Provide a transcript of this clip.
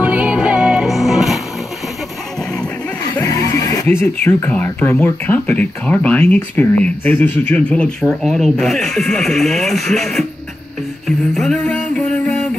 Visit TrueCar for a more confident car buying experience. Hey, this is Jim Phillips for Autobot. It's like a long shot. You've been running around, running around.